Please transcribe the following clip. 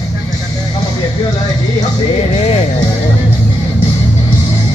เข้ามาเบียดเพื่อนเลยดีครับดี ดีดี